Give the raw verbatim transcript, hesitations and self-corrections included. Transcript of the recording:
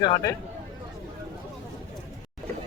হাটে।